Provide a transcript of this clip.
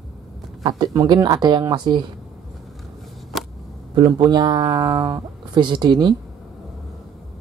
Mungkin ada yang masih belum punya VCD ini.